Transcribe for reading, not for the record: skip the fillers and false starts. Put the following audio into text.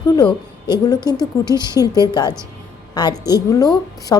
এগুলো কিন্তু কুটির শিল্পের কাজ, আর এগুলো।